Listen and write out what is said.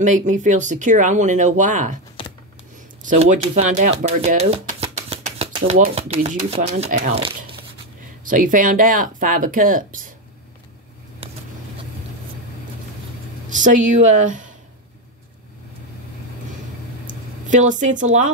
Make me feel secure. I want to know why. So what'd you find out, Virgo? So what did you find out? So you found out Five of Cups. So you feel a sense of loss.